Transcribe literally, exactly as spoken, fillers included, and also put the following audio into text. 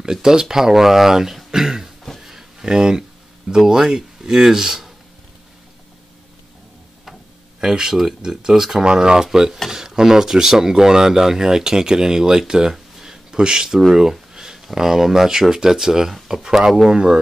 It does power on, and the light is actually, it does come on and off, but I don't know if there's something going on down here. I can't get any light to push through. Um, I'm not sure if that's a, a problem or